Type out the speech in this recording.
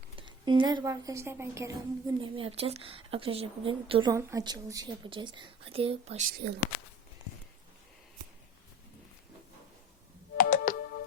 Merhaba arkadaşlar, ben Kerem. Bugün ne mi yapacağız? Arkadaşlar, bugün drone açılışı yapacağız. Hadi başlayalım.